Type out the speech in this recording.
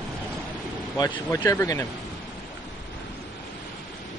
Watch, watch Ebergen.